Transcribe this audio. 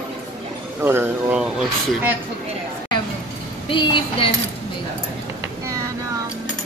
Okay, well, let's see. I have tomatoes. I have beef, then I have tomato. And.